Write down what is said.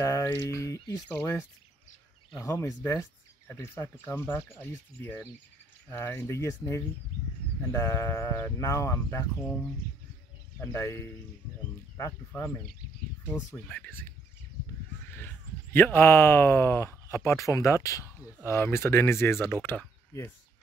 East or west, home is best. I prefer to come back. I used to be in the US Navy, and now I'm back home, and I am back to farming, full swing. Medicine. Yeah, apart from that, Yes. Mr. Dennis here is a doctor. Yes.